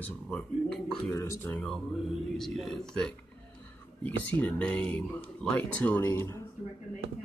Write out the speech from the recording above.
We can clear this thing off here. You can see that thick. You can see the name, Light Tuning.